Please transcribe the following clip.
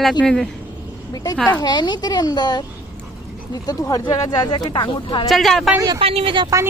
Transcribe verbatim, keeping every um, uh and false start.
हालत में। बेटा इतना हाँ। है नहीं तेरे अंदर जितना तू हर जगह जा जाके टांग उठा रहा है। चल जा, पानी पानी में जा, पानी।